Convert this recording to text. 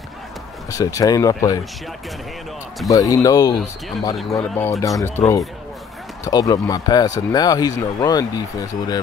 I should change my play. But he knows I'm about to run the ball down his throat to open up my pass. So now he's in a run defense.